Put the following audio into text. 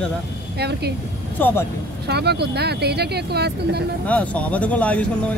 కదా. ఎవరికి? శోభాకి. శోభాకు ఉందా? తేజకి ఎక్కువ వస్తుందన్నారు. శోభది కూడా లాగేసుకుందాం.